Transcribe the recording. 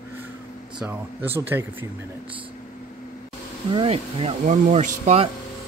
So this will take a few minutes. All right, I got one more spot.